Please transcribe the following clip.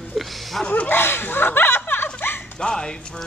Paddle or dive for.